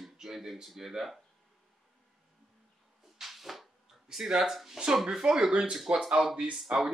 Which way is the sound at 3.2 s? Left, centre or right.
Centre.